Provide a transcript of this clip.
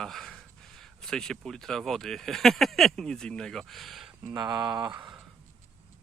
W sensie pół litra wody, nic innego. Na.